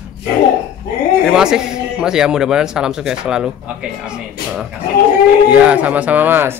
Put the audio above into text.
Terima kasih Mas ya, mudah-mudahan salam sukses selalu. Oke, amin. Iya, sama-sama Mas.